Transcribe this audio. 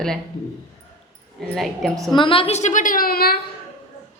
അല്ലേ? എല്ലാ ഐറ്റംസും. മമ്മാക്ക് ഇഷ്ടപ്പെട്ടു മമ്മ.